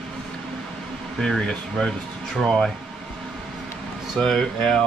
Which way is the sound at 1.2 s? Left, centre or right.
Centre.